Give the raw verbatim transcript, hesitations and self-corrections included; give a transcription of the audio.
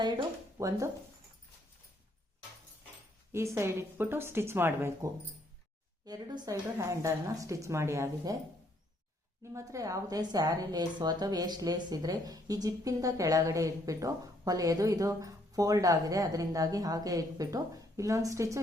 Side ಒಂದು ಈ side ಇಟ್ಬಿಟ್ಟು ಸ್ಟಿಚ್ ಮಾಡಬೇಕು. ಎರಡು ಸೈಡು ಹ್ಯಾಂಡಲ್ನ ಸ್ಟಿಚ್ ಮಾಡಿ ಆಗಿದೆ. ನಿಮ್ಮ ಹತ್ರ ಯಾವುದೇ ಸ್ಯಾರಿ ಲೇಸು ಅಥವಾ ವೇಸ್ಟ್ ಲೇಸ್ ಇದ್ದರೆ ಈ ಜಿಪ್ಪಿಂದ ಕೆಳಗಡೆ ಇಟ್ಬಿಟ್ಟು ಹೊಲೆಯೋದು. ಇದು ಫೋಲ್ಡ್ ಆಗಿದೆ, ಅದರಿಂದಾಗಿ ಹಾಗೆ ಇಟ್ಬಿಟ್ಟು ಇಲ್ಲೊಂದು ಸ್ಟಿಚ್.